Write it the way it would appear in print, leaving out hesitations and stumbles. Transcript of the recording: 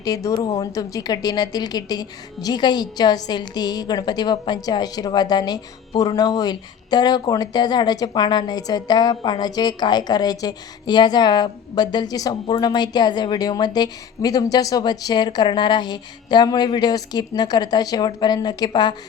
दूर होऊन तुमची कठीणातील कठीण जी काही इच्छा असेल ती गणपती बाप्पांच्या आशीर्वादाने पूर्ण होईल. तर कोणत्या झाडाचे पान आणायचं, त्या पानाचे काय करायचे, या बद्दलची संपूर्ण माहिती आज या व्हिडिओमध्ये मी तुमच्यासोबत शेअर करणार आहे. त्यामुळे व्हिडिओ स्किप न करता शेवटपर्यंत नक्की पहा.